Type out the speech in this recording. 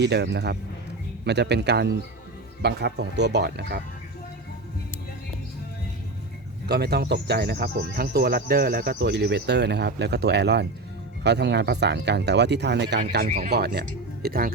ที่เดิมนะครับ มันจะเป็นการ บังคับของตัวบอร์ดนะครับ ก็ไม่ต้องตกใจนะครับผมทั้งตัว rudder แล้วก็ตัว elevator นะครับ แล้วก็ตัว aileron เขาทำงานประสานกัน แต่ว่าทิศทางในการกันของบอร์ดเนี่ยทิศทาง